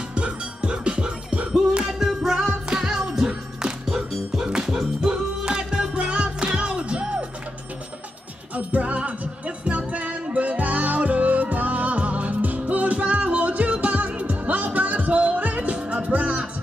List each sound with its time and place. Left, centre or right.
0.1 s music: right
1.9 s music: centre; by 7.2 s right
8.5 s music: right